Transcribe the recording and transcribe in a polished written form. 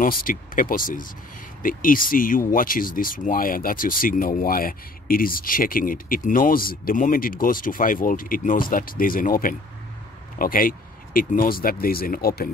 Diagnostic purposes, the ECU watches this wire. That's your signal wire. It is checking it. It knows the moment it goes to 5 volt, it knows that there's an open. Okay? It knows that there's an open.